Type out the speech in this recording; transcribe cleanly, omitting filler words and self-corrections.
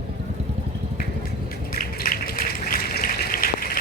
(no speech)